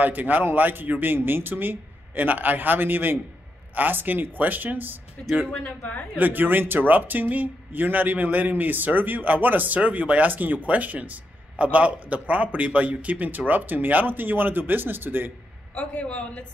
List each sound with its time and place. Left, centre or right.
0.0 s speech: right
5.6 s a man's voice: left
6.1 s a man's voice: right
15.7 s a man's voice: left